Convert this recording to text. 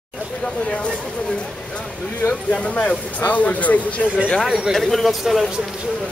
Goeiedag meneer, alles goed met u? Ja, met u ook? Ja, met mij ook. Ik sta hier bij Save the Children. Ja, ik weet En ik wil u wat vertellen over Save the Children.